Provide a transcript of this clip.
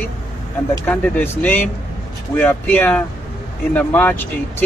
And the candidate's name will appear in the March 18.